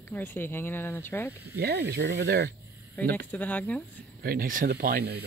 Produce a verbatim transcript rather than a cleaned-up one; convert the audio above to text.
Where is he? Hanging out on the track? Yeah, he was right over there. Right next to the hognose? Right next to the pine needle.